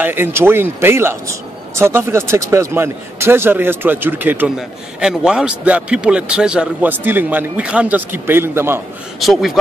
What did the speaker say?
Enjoying bailouts. South Africa's taxpayers' money. Treasury has to adjudicate on that. And whilst there are people at Treasury who are stealing money, we can't just keep bailing them out. So we've got